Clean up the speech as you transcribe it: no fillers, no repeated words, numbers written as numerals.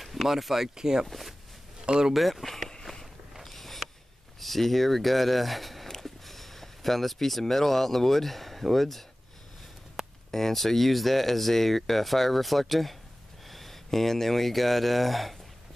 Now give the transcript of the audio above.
Modified camp a little bit. See here, we got found this piece of metal out in the woods, and so use that as a fire reflector. And then we got